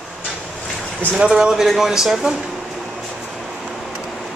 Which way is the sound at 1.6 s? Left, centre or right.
Centre.